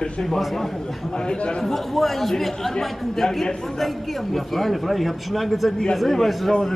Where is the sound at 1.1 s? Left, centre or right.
Left.